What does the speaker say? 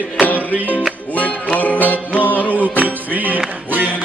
تطريه وتبرد ناره وتطفيه. ويا.